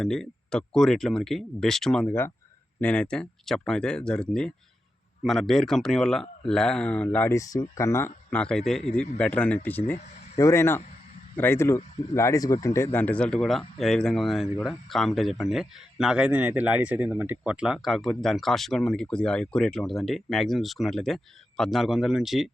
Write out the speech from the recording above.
అండి. తక్కువ రేట్లో మనకి బెస్ట్ మందుగా నేనైతే చెప్పడం అయితే జరుగుతుంది. మన బేర్ కంపెనీ వల్ల లాడీస్ కన్నా నాకైతే ఇది బెటర్ అని అనిపించింది. ఎవరైనా రైతులు లాడీస్ కొట్టుంటే దాని రిజల్ట్ కూడా ఏ విధంగా ఉందనేది కూడా కామెంట్లో చెప్పండి. నేనైతే లాడీస్ అయితే ఇంత మట్టికి కొట్ల, కాకపోతే దాని కాస్ట్ కూడా మనకి కొద్దిగా ఎక్కువ రేట్లో ఉంటుందండి. మ్యాక్సిమం చూసుకున్నట్లయితే 1400 నుంచి.